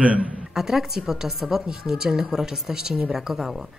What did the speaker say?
Atrakcji podczas sobotnich i niedzielnych uroczystości nie brakowało.